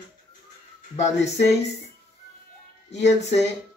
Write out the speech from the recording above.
vale 6 y el C